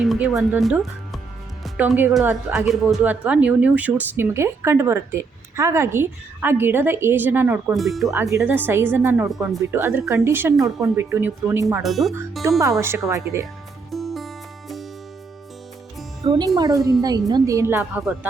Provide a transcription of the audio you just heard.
ನಿಮಗೆ ಒಂದೊಂದು ಟೊಂಗೆಗಳು ಆಗಿರ್ಬೋದು ಅಥವಾ new new shoots ನಿಮಗೆ ಕಂಡುಬರುತ್ತೆ. ಹಾಗಾಗಿ ಆ ಗಿಡದ ಏಜನ್ನು ನೋಡ್ಕೊಂಡ್ಬಿಟ್ಟು, ಆ ಗಿಡದ ಸೈಜನ್ನು ನೋಡ್ಕೊಂಡ್ಬಿಟ್ಟು, ಅದ್ರ ಕಂಡೀಷನ್ ನೋಡ್ಕೊಂಡ್ಬಿಟ್ಟು ನೀವು ಪ್ರೂನಿಂಗ್ ಮಾಡೋದು ತುಂಬ ಅವಶ್ಯಕವಾಗಿದೆ. ಪ್ರೂನಿಂಗ್ ಮಾಡೋದ್ರಿಂದ ಇನ್ನೊಂದು ಏನು ಲಾಭ ಗೊತ್ತಾ?